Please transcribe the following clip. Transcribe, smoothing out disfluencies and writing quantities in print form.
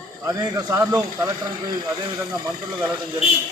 అనేక సార్లు కలెక్టర్కి, అదేవిధంగా మంత్రులు కలవడం జరిగింది.